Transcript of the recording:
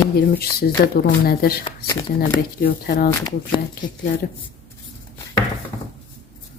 23 sizde durum nedir? Sizi ne bekliyor terazi burcu erkekleri?